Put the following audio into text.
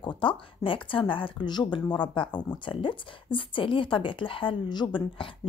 كوطه معكتها مع هذاك الجبن المربع او مثلث، زدت عليه طبيعة الحال الجبن.